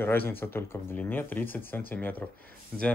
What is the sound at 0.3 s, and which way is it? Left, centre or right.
Speech, centre.